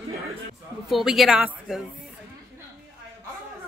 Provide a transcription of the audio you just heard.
Before we get Oscars.